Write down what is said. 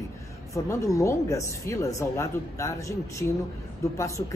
Formando longas filas ao lado argentino do Passo.